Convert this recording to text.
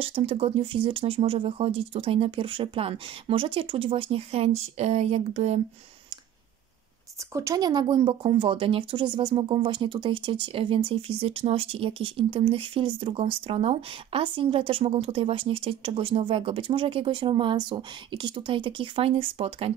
W tym tygodniu fizyczność może wychodzić tutaj na pierwszy plan. Możecie czuć właśnie chęć jakby skoczenia na głęboką wodę. Niektórzy z Was mogą właśnie tutaj chcieć więcej fizyczności, jakichś intymnych chwil z drugą stroną, a single też mogą tutaj właśnie chcieć czegoś nowego, być może jakiegoś romansu, jakichś tutaj takich fajnych spotkań.